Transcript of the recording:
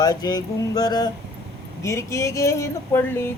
वाजे गुंगर गिरकी घेईन पडली.